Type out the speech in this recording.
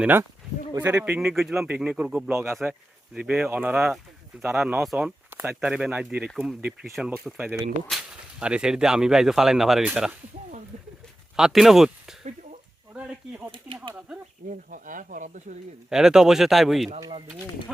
না? ওই সাইডে পিকনিক গইজ্জিলাম, পিকনিকর উগ্গো ব্লগ আছে, যিবে অনরা যারা ন চন, চাইত ফারিবেন, আঁই দি রাইক্কুম, ডিসক্রিপশন বক্সত ফাই যাইবেন গো। আর এই সাইডে আমি ভাই ফালাই ন ফারের ইতারা। ফাত্তি না ফুত? এডে তো অবশ্যই তাইবই।